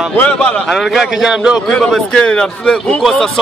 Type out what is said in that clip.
Anaonekana kijana mdogo kuiba baiskeli na kukosa.